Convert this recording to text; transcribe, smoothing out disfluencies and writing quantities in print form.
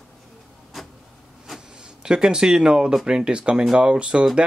So you can see now the print is coming out. So